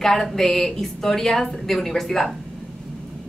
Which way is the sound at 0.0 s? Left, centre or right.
Centre.